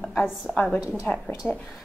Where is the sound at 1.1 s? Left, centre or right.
Left.